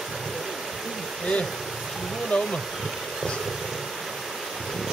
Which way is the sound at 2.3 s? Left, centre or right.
Left.